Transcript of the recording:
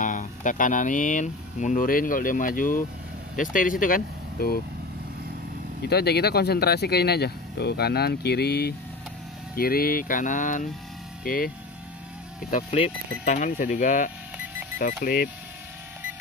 Nah, kita kananin, mundurin kalau dia maju, dia stay di situ kan. Tuh. Itu aja, kita konsentrasi ke ini aja. Tuh, kanan, kiri, kiri, kanan. Oke. Kita flip, tangan bisa juga. Kita flip.